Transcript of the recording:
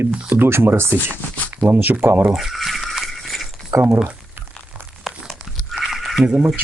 Дощ моросить. Головне, щоб камеру не замочити.